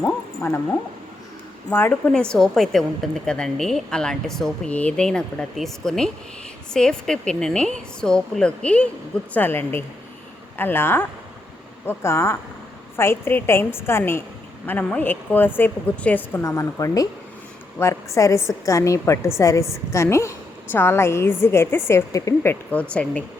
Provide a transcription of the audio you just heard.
మనము వాడుకునే సోప్ అయితే ఉంటుంది కదండి, అలాంటి సోపు ఏదైనా కూడా తీసుకుని సేఫ్టీ పిన్ని సోపులోకి గుచ్చాలండి. అలా ఒక 5-3 టైమ్స్ కానీ మనము ఎక్కువసేపు గుచ్చేసుకున్నాం అనుకోండి, వర్క్ శారీస్కి కానీ పట్టు శారీస్కి కానీ చాలా ఈజీగా అయితే సేఫ్టీ పిన్ పెట్టుకోవచ్చండి.